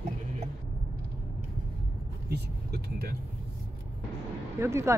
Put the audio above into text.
이 집 같은데. 여기가.